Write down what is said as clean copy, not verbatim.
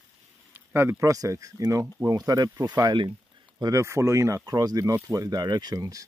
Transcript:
That's the process, you know, when we started profiling, we started following across the northwest directions.